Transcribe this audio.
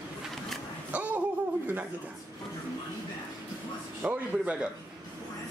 Oh, you knocked it down. Oh, you put it back up.